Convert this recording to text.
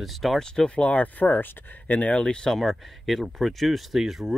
It starts to flower first in early summer. It'll produce these